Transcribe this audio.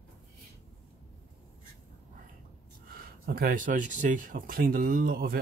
Okay, so as you can see, I've cleaned a lot of it.